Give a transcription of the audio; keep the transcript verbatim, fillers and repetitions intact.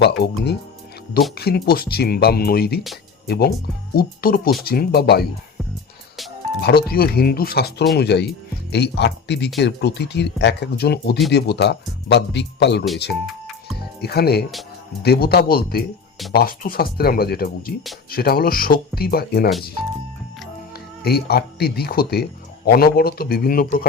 বা অগ্নি, দক্ষিণ পশ্চিম বা নৈঋত এবং উত্তর পশ্চিম বা বায়ু। ভারতীয় হিন্দু শাস্ত্র অনুযায়ী এই আটটি দিকের প্রতিটির এক একজন অধিদেবতা বা দিকপাল রয়েছেন। এখানে দেবতা বলতে বাস্তুশাস্ত্রে আমরা যেটা বুঝি সেটা হলো শক্তি বা এনার্জি। এই আটটি দিক হতে অনবরত বিভিন্ন প্রকার।